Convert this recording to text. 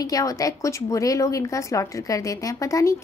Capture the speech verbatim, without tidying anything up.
क्या होता है, कुछ बुरे लोग इनका स्लॉटर कर देते हैं, पता नहीं।